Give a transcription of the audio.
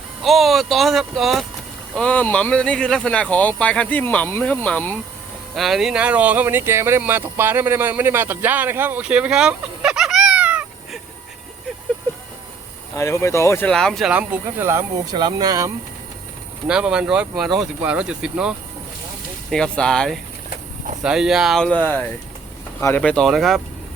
โอ้ต่อครับต่อเออหม่ำนี่คือลักษณะของปลายคันที่หม่ำนะครับหม่ำ นี่นะรองครับวันนี้แกไม่ได้มาตกปลานะไม่ได้มาตัดหญ้านะครับโอเคไหมครับ เดี๋ยวผมไปต่อโอ้ฉลามฉลามบุกครับฉลามบุกฉลามน้ำประมาณ100ประมาณ160กว่า170เนาะ นี่ครับสายยาวเลย เดี๋ยวไปต่อนะครับ